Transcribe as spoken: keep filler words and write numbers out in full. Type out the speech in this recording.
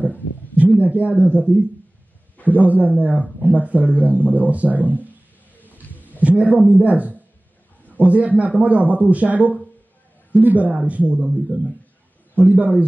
És mindenki eldöntheti, hogy az lenne a megfelelő rend Magyarországon. És miért van mindez? Azért, mert a magyar hatóságok liberális módon működnek. A liberalizmus.